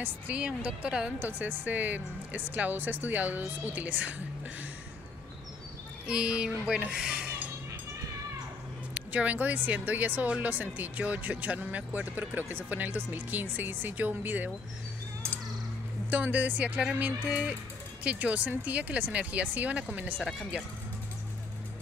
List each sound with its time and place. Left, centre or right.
0.0 s speech: centre
1.2 s speech: right
6.0 s speech: centre
8.9 s speech: right
16.1 s speech: right